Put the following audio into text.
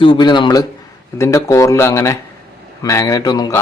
ക്യൂബിൽ നമ്മൾ ഇതിന്റെ കോറിൽ അങ്ങനെ മാഗ്നറ്റ് ഒന്നും